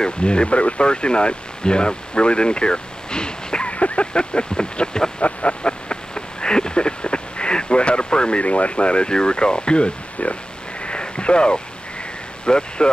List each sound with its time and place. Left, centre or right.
0.0 s speech: left
3.6 s speech: left
5.2 s a sound: left
8.4 s speech: left
10.8 s a sound: left
12.4 s speech: left